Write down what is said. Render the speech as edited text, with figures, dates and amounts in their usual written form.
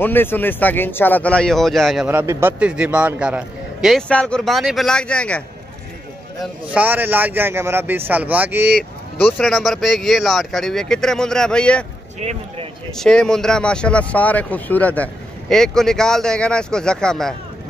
19-19 तक इंशाअल्लाह ताला ये हो जाएंगे। मेरा अभी 32 डिमांड कर रहा है। ये इस साल कुर्बानी पे लग जाएंगे, सारे लग जाएंगे मेरा 20 साल। बाकी दूसरे नंबर पे एक ये लाट खड़ी हुई है। कितने मुंदरा है भाई ये? 6 मुंदरा माशाल्लाह, सारे खूबसूरत है। एक को निकाल देंगे ना, इसको जख्म है।